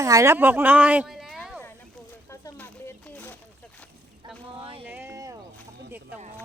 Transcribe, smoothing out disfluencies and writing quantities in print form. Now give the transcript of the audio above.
ถ่ายหน้าปกหน่อย เขาสมัครเรียนที่ เตางอยแล้วเขาเป็นเด็กเตางอย